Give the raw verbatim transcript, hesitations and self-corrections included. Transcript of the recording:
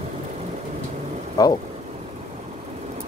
Oh.